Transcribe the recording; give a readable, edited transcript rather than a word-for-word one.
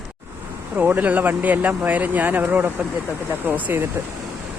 റോഡിലുള്ള വണ്ടിയെല്ലാം പോയാലും ഞാൻ അവരോടൊപ്പം എത്തത്തില്ല ക്രോസ് ചെയ്തിട്ട്.